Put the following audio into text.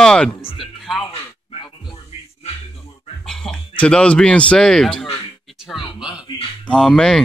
It's the power of the To those being saved. Ever eternal love. Amen.